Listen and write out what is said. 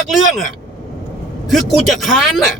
เรื่องอ่ะ คือกูจะค้านอ่ะ